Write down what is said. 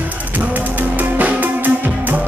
(no speech)